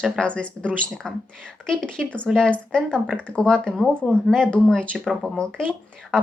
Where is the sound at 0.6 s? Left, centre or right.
Centre.